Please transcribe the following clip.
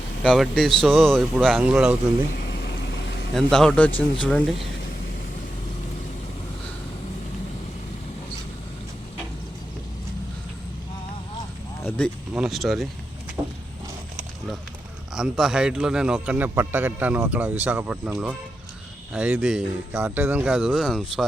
కాబట్టి సో ఇప్పుడు అన్లోడ్ అవుతుంది. ఎంత హైట్ వచ్చింది చూడండి. అది మన స్టోరీ. అంత హైట్లో నేను ఒక్కడనే పట్ట కట్టాను అక్కడ విశాఖపట్నంలో. ఇది కట్టేదని కాదు.